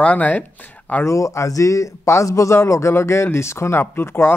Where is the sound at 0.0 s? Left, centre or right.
Left.